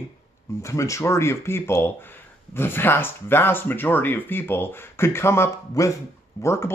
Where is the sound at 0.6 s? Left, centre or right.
Left.